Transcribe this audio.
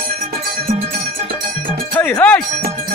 Hey, hey!